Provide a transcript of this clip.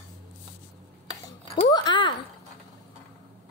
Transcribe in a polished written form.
Bu A.